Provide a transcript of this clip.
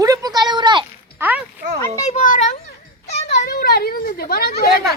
உடுப்பு கழுவுற. அண்டை போறோம், தேங்காய் அறுவுறார் இருந்தது.